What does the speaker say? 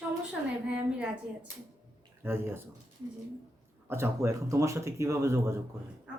সমস্যা নাই ভাই, আমি রাজি আছি। রাজি আছো? জি। আচ্ছা আপু, এখন তোমার সাথে কিভাবে যোগাযোগ করবে?